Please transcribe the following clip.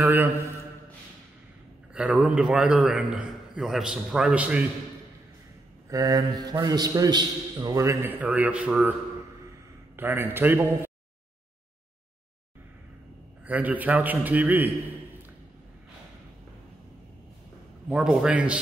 Area. Add a room divider and you'll have some privacy and plenty of space in the living area for dining table and your couch and TV. Marble vein.